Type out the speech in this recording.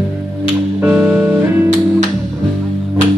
(no speech)